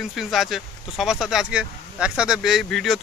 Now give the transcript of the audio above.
ফিন্স আছে, তো সবার সাথে আজকে একসাথে এই ভিডিও।